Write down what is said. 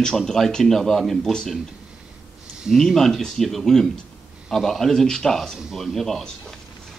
Schon drei Kinderwagen im Bus sind. Niemand ist hier berühmt, aber alle sind Stars und wollen hier raus.